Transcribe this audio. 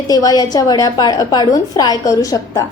तेव्हा याच्या वड्या पाडून फ्राय करू शकता.